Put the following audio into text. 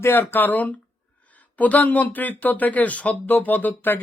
দেওয়ার কারণ প্রধানমন্ত্রিত্ব থেকে সদ্য পদত্যাগের।